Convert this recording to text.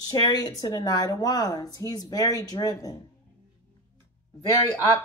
Chariot to the Knight of Wands. He's very driven, very